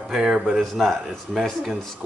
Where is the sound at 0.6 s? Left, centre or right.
Centre.